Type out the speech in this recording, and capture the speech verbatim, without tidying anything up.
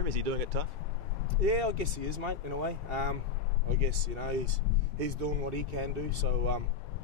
Is he doing it tough? Yeah, I guess he is, mate, in a way. Um, I guess, you know, he's he's doing what he can do, so um,